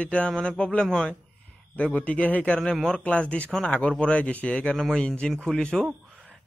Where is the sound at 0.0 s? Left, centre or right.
Left.